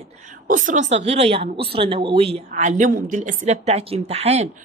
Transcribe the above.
أسرة صغيرة يعني أسرة نووية، علمهم دي الأسئلة بتاعت الامتحان.